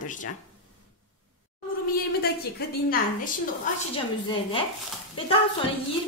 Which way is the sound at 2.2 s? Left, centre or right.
Left.